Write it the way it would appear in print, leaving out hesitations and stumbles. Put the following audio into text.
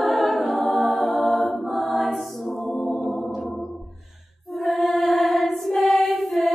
Of my soul. Friends may